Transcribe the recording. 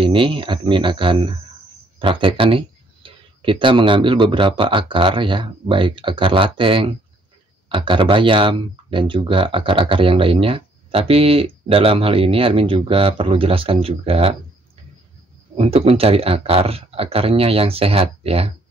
Ini admin akan praktekkan nih. Kita mengambil beberapa akar ya, baik akar lateng, akar bayam, dan juga akar-akar yang lainnya. Tapi dalam hal ini admin juga perlu jelaskan juga, untuk mencari akar, akarnya yang sehat ya.